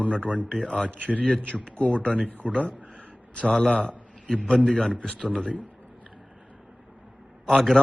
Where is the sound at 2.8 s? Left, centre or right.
Right.